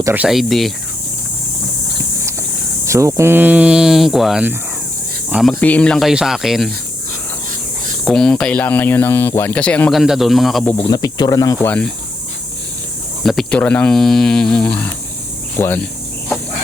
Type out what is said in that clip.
Voters ID. So kung kuan, mag-PM lang kayo sa akin kung kailangan nyo ng kuan, kasi ang maganda doon, mga kabubog, na picture ng kuan, na picture ng kuan.